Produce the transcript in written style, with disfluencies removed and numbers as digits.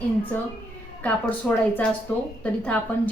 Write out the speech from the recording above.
Inch कापड सोडायचा असतो. तर इथं आपण